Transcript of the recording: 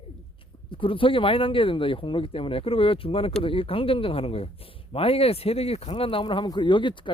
그루터기 많이 남겨야 됩니다. 이 홍로기 때문에. 그리고 이 중간에 끄도 이 강정정 하는 거예요. 만약에 세력이 강한 나무를 하면 여기.